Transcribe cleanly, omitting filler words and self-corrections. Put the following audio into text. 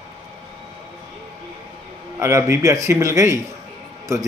अगर बीवी अच्छी मिल गई तो।